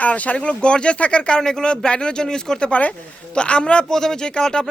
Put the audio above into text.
আর শাড়িগুলো গর্জিয়াস থাকার কারণে এগুলো ব্রাইডালের জন্য ইউজ করতে পারে। তো আমরা প্রথমে যে কালারটা।